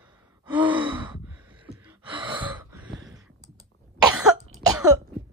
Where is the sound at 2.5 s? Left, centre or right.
Centre.